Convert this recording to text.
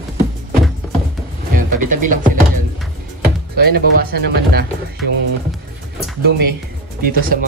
Ayan, tabi-tabi lang sila dyan. So ayan, nabawasan naman na yung dumi dito sa mga